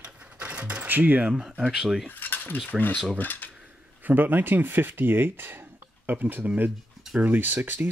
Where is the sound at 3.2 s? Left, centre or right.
Left.